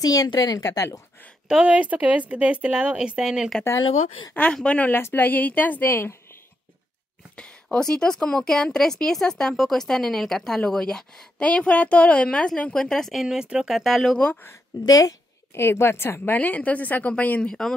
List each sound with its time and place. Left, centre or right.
0.0 s a woman's voice: left
0.6 s a woman's voice: left
1.5 s a woman's voice: centre
4.3 s a woman's voice: centre
7.3 s speech: centre
14.9 s a woman's voice: left
15.5 s a woman's voice: left
16.3 s a woman's voice: left
17.4 s speech: centre